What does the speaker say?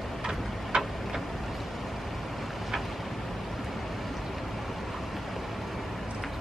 (no speech)